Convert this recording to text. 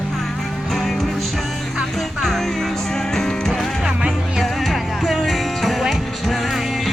30 บาท สั่งไหมเนี่ยต้องใส่จ้ะเฉาก๊วย